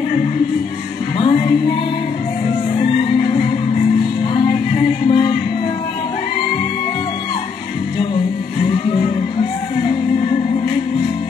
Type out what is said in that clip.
My love success, I kept my promise. Don't keep your distance.